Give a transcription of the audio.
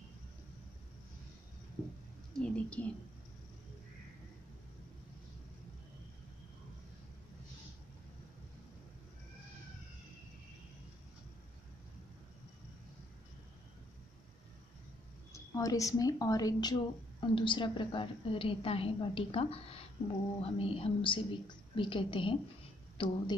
ये देखिए, और इसमें और एक जो दूसरा प्रकार रहता है बाटी का, वो हम उसे भी कहते हैं। तो।